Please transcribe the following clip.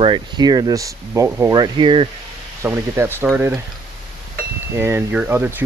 Right here in this bolt hole right here. So I'm going to get that started, and your other two